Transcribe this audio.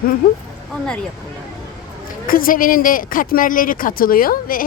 Onlar yapıyorlar. Kız evinin de katmerleri katılıyor ve